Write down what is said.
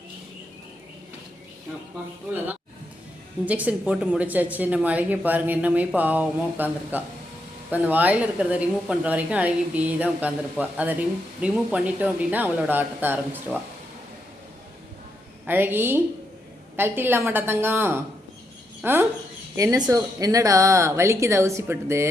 அப்பா, இவ்வளோதான். இன்ஜெக்ஷன் போட்டு முடிச்சாச்சு. நம்ம அழகிய பாருங்கள், என்னமே பாவமாக உட்காந்துருக்கா. இப்போ அந்த வாயில் இருக்கிறத ரிமூவ் பண்ணுற வரைக்கும் அழகி இப்படி தான் உட்காந்துருப்பா. அதை ரிமூவ் பண்ணிட்டோம் அப்படின்னா அவளோட ஆட்டத்தை ஆரம்பிச்சிடுவா. அழகி, கழட்டிடலாமாட்டா தங்கம்? ஆ, என்ன என்னடா வலிக்குதா ஊசி போட்டது?